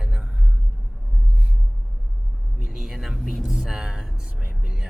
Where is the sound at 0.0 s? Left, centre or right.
Right.